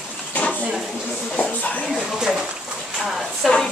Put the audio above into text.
Okay. So we.